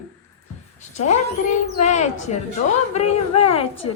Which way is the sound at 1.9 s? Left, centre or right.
Centre.